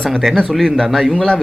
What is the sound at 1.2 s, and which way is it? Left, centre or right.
Speech, left.